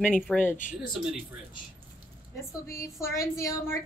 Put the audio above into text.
Mini fridge. It is a mini fridge. This will be Florenzio.